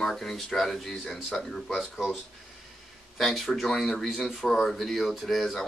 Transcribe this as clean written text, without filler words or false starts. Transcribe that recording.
Marketing Strategies and Sutton Group Westcoast. Thanks for joining. The reason for our video today is I